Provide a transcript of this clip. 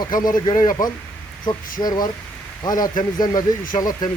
Makamlarda görev yapan çok kişiler var. Hala temizlenmedi. İnşallah temizlenir.